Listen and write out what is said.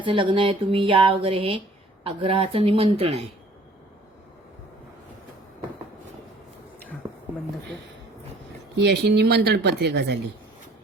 लग्न आहे, तुम्ही या वगैरे, हे आग्रहाचं निमंत्रण आहे. बंद कर. ही अशी निमंत्रण पत्रिका झाली.